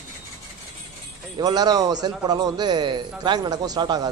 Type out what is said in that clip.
எவ்வளோ நேரம் செல்ஃப் போட்டாலும் வந்து கிராங்க் நடக்கும், ஸ்டார்ட் ஆகாது.